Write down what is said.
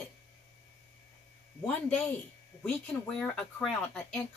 One day we can wear a crown, an